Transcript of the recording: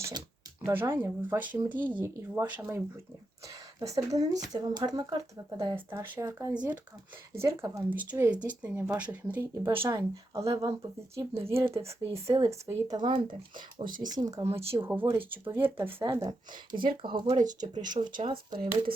Бажання, в ваші мрії і в ваше майбутнє. На середину місяця вам гарна карта випадає, старший аркан зірка. Зірка вам віщує здійснення ваших мрій і бажань, але вам потрібно вірити в свої сили, в свої таланти. Ось вісімка мечів говорить, що повірте в себе. Зірка говорить, що прийшов час проявити.